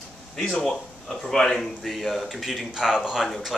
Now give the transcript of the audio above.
These are what are providing the computing power behind your cloud.